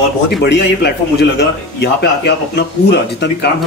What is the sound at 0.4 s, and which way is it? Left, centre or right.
Speech, left.